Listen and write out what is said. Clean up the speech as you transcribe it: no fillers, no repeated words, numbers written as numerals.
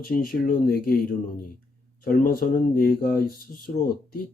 진실로 네게 이르노니 젊어서는 네가 스스로